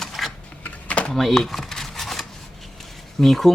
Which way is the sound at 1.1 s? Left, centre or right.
Centre.